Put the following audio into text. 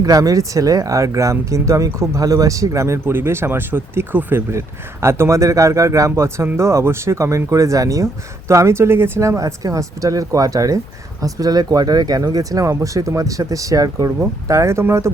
গ্রামের ছেলে, আর গ্রাম কিন্তু আমি খুব ভালোবাসি। গ্রামের পরিবেশ আমার সত্যি খুব ফেভারিট। আর তোমাদের কার কার গ্রাম পছন্দ অবশ্যই কমেন্ট করে জানিও। তো আমি চলে গেছিলাম আজকে হসপিটালের কোয়ার্টারে। হসপিটালের কোয়ার্টারে কেন গেছিলাম অবশ্যই তোমাদের সাথে শেয়ার করব। তার আগে তোমরা হয়তো